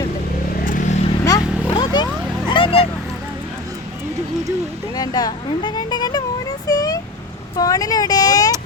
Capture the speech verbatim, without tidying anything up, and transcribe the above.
ദാ, നോക്ക്, നോക്ക്. വേണ്ട വേണ്ട, കണ്ട കണ്ട മോനൂസേ, ഫോണിലെവിടെ?